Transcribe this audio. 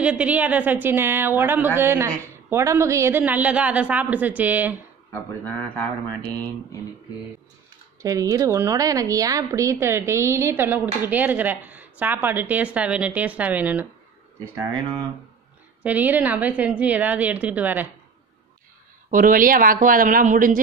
தெரியாத சச்சினை, உடம்புக்கு எது நல்லதோ அதை சாப்பிடு சச்சி. அப்படிதான் சாப்பிட மாட்டேன் எனக்கு. சரி இரு, உன்னோட எனக்கு ஏன் இப்படி டெய்லி தொல்லை கொடுத்துக்கிட்டே இருக்கிற? சாப்பாடு டேஸ்ட்டாக வேணும், டேஸ்ட்டாக வேணும்னு. டேஸ்ட்டாக வேணும். சரி இரு, நான் போய் செஞ்சு ஏதாவது எடுத்துக்கிட்டு வரேன். ஒரு வழியாக வாக்குவாதம்லாம் முடிஞ்சு.